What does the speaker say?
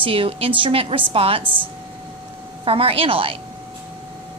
To instrument response from our analyte.